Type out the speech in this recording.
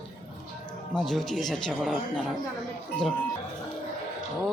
మా జ్యోతి సత్య కూడా వస్తున్నారు ఇద్దరు.